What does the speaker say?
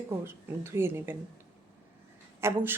ধুয়ে নেবেন এবং।